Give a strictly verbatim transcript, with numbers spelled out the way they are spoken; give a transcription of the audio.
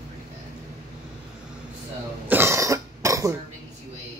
Pretty bad. So, servings you ate.